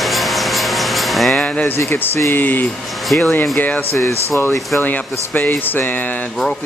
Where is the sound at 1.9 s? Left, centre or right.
Left.